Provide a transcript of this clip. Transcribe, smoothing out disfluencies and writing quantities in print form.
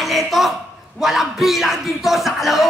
Ito, walang bilang dito sa Caloocan.